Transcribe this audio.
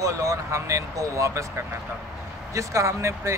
वो लोन हमने इनको वापस करना था, जिसका हमने।